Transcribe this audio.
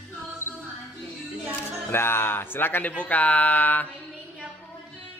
Nah, silakan dibuka.